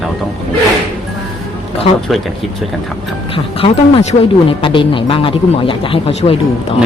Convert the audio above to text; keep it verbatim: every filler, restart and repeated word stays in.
เราต้องคงต้องช่วยกันคิดช่วยกันทำครับ ค่ะเขาต้องมาช่วยดูในประเด็นไหนบ้างคะที่คุณหมออยากจะให้เขาช่วยดูต่อ